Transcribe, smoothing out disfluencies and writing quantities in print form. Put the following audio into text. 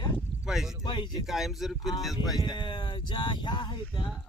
पाहिजे. पाहिजे. कायम जर फिरल्याच पाहिजे. आणि ज्या ह्या आहेत त्या.